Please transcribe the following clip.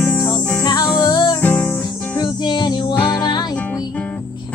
The tallest tower to prove to anyone I ain't weak.